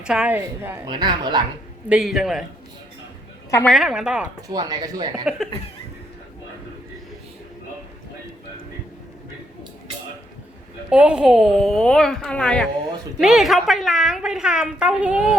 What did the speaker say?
ใช่ใช่ เหมือนหน้าเหมือนหลัง ดีจังเลยทำไมก็ทำกันตลอด ช่วงไงก็ช่วยอย่างนั้น โอ้โห อะไรอ่ะ โอ้สุดยอด นี่เขาไปล้างไปทำเต้าหู้